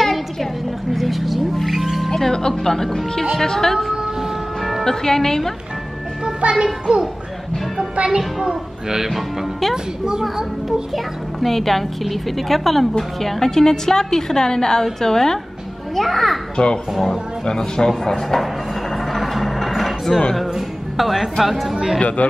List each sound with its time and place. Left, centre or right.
0.0 s a sound: centre
0.9 s music: centre
2.0 s a woman's voice: centre
4.8 s a woman's voice: centre
6.6 s a child's voice: centre
8.5 s speech: centre
9.1 s a woman's voice: centre
11.3 s a woman's voice: centre
16.6 s speech: left
16.9 s a woman's voice: centre
17.5 s a woman's voice: centre
19.1 s music: centre
21.0 s a woman's voice: centre
22.0 s speech: left